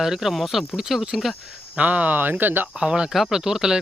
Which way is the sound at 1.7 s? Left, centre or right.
Right.